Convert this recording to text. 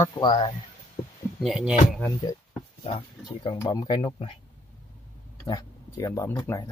Rất là nhẹ nhàng thôi anh chị. Đó, chỉ cần bấm cái nút này nha, chỉ cần bấm nút này.